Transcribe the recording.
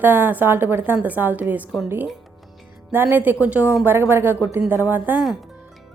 Salt పడితే అంత salt వేసుకోండి. దాన్ని అయితే కొంచెం బరగ బరగ కొట్టిన తర్వాత.